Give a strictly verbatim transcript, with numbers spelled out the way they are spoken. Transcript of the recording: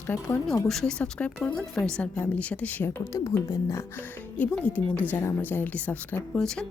Subscribe করেননি, অবশ্যই subscribe করবেন, ফ্রেন্ডস আর ফ্যামিলির সাথে শেয়ার করতে ভুলবেন না। এবং ইতিমধ্যে যারা আমার চ্যানেলটি সাবস্ক্রাইব করেছেন।